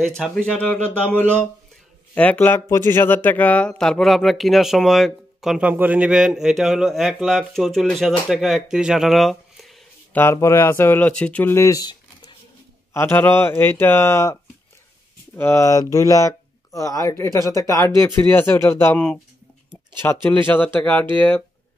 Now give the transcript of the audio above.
এই 2618টার দাম হলো 1,25,000 টাকা। তারপরে আপনার কেনার সময় কনফার্ম করে নেবেন। এটা হলো 1,44,000 টাকা 3118। তারপরে আছে হলো 4618, এইটা 2 লাখ। এটার সাথে একটা আরডিএফ ফ্রি আছে, ওটার দাম 47,000 টাকা আরডিএফ।